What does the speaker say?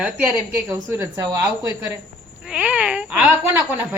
અત્યારે એમ કે હું સુરત જાઉં, આવું કોઈ કરે? આવા કોના કોના?